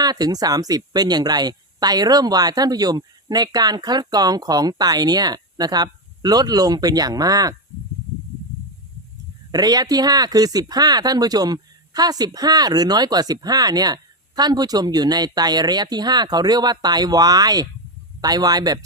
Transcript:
ถึง 30 เป็นอย่างไร ไตเริ่มวายท่านผู้ชมในการคัดกรองของไตเนี่ยนะครับ ลดลงเป็นอย่างมาก ระยะที่ 5 คือ 15 ท่านผู้ชม ถ้า 15 หรือน้อยกว่า 15 เนี่ย ท่านผู้ชมอยู่ในไตระยะที่ 5 เขาเรียกว่าไตวาย ไตวายแบบ